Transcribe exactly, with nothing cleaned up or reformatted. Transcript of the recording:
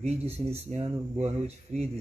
Vídeo se iniciando. Boa noite, Frides.